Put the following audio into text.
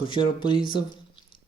Вчора порізав.